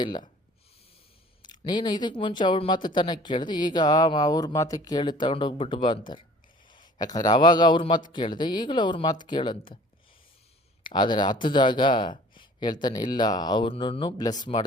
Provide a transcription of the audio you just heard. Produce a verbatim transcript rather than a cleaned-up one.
ಇಲ್ಲ. ನೀನು ಇದಕ್ಕೆ ಮುಂಚೆ ಅವ್ರ ಮಾತು ತಾನೇ ಕೇಳಿದೆ, ಈಗ ಅವ್ರ ಮಾತು ಕೇಳಿ ತಗೊಂಡೋಗ್ಬಿಟ್ಟು ಬಾ ಅಂತಾರೆ. ಯಾಕಂದರೆ ಆವಾಗ ಅವ್ರ ಮಾತು ಕೇಳಿದೆ, ಈಗಲೂ ಅವ್ರ ಮಾತು ಕೇಳಂತ. ಆದರೆ ಹತ್ತಿದಾಗ ಹೇಳ್ತಾನೆ, ಇಲ್ಲ, ಅವ್ರನ್ನೂ ಬ್ಲೆಸ್ ಮಾಡಿ.